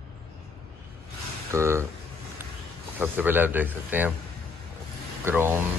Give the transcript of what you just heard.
तो सबसे पहले आप देख सकते हैं क्रोम।